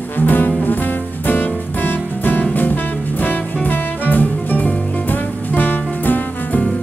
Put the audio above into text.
(no speech)